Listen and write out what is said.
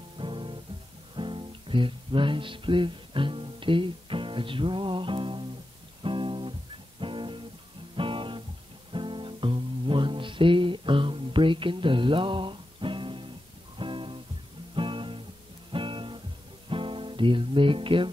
Get my spliff and take a draw. One say I'm breaking the law. They'll make